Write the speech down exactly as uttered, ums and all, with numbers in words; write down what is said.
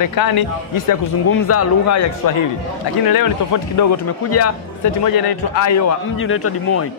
Marekani jinsi ya kuzungumza lugha ya Kiswahili. Lakini leo ni tofauti kidogo, tumekuja state moja inaitwa Iowa, mji unaitwa Des Moines.